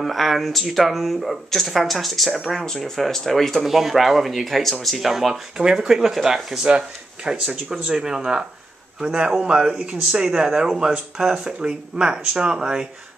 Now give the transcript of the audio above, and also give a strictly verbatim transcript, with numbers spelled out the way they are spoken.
And you've done just a fantastic set of brows on your first day. Well, you've done the one Yeah. brow, haven't you? Kate's obviously Yeah. done one. Can we have a quick look at that? Because uh, Kate said you've got to zoom in on that. I mean, they're almost, you can see there, they're almost perfectly matched, aren't they?